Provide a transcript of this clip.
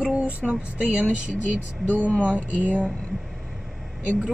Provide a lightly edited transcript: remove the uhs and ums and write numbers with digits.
Грустно постоянно сидеть дома и